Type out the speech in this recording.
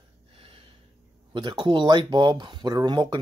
With a cool light bulb with a remote control.